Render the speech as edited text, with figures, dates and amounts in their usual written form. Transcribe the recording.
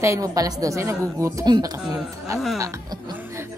Tayin mo palas 12, nagugutom na kami.